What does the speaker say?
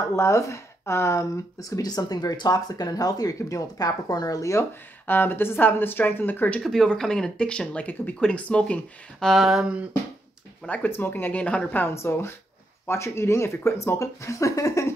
Love. This could be just something very toxic and unhealthy, or you could be dealing with a Capricorn or a Leo. But this is having the strength and the courage. It could be overcoming an addiction. Like it could be quitting smoking. When I quit smoking, I gained 100 pounds. So watch your eating if you're quitting smoking.